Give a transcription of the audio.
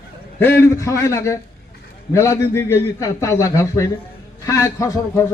হে খাওয়াই লাগে, মেলা দিন থেকে তাজা ঘাস পাইনি, খায় খসর খসর।